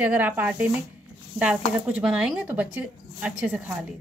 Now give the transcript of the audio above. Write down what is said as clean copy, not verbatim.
अगर आप आटे में डाल के अगर कुछ बनाएंगे तो बच्चे अच्छे से खा लेंगे।